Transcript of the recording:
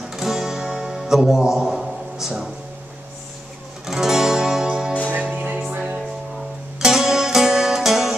The Wall, so.